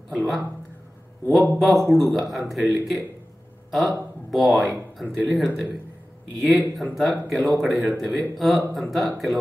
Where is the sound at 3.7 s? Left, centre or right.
Centre.